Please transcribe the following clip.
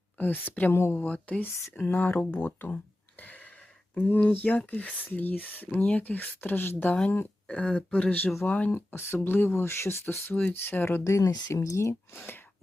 спрямовуватись на роботу. Ніяких сліз, ніяких страждань, переживань, особливо що стосується родини, сім'ї.